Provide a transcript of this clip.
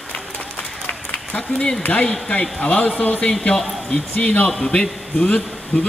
昨年第1回カワウ総選挙1位のブブブブ。